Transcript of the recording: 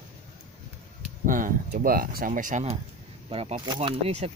Nah, coba sampai sana berapa pohon ini.